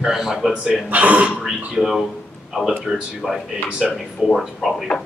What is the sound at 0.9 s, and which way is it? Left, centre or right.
Speech, right.